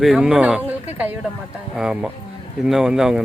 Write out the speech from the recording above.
இன்னும் அவங்களுக்கு கைவிட மாட்டாங்க. ஆமாம், இன்னும் வந்து அவங்க.